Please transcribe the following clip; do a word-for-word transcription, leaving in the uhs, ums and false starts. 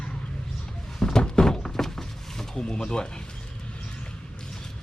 โอ้ มันคู่มือมาด้วย